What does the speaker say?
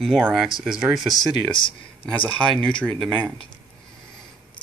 Morax is very fastidious and has a high nutrient demand.